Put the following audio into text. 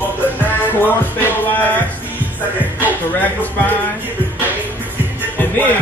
Core stabilized, thoracic spine, and then